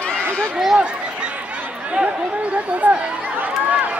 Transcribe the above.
你踢過啊！你踢過咩？你踢過咩？